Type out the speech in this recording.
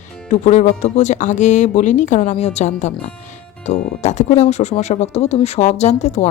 টুপুরের বক্তব্য যে আগে বলিনি কারণ আমিও জানতাম না। তো তাতে করে আমার শ্বশুরমশাইয়ের বক্তব্য, তুমি সব জানতে, তোমার।